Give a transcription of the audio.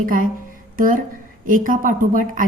काय, तर एका पाठोपाठ.